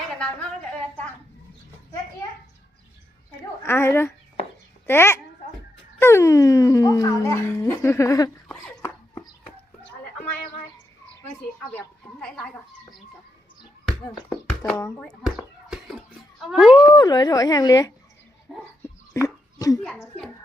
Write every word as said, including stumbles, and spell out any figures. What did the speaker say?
กันนานมากเลยเออจ้า เฮ็ดเอี้ย ให้ดู อ่ะให้ด้วย เตะ ตึง โอ้ขาวเลย เอาเลยเอาไหมเอาไหม มันสิเอาแบบให้มันหลายๆก่อนหนึ่งสอง สอง โอ้ยเอาไหม เอาไหม อู้ลอยถอยแห้งเลย เสียนเสียน